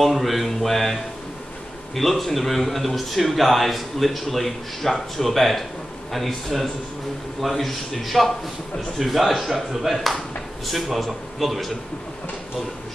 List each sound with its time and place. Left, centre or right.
0.0 s a man's voice: centre
2.0 s a man's voice: centre